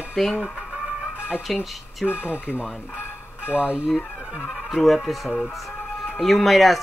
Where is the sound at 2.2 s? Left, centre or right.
Right.